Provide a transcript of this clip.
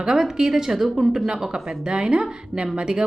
భగవద్గీత చదువుకుంటున్న ఒక పెద్ద ఆయన నెమ్మదిగా.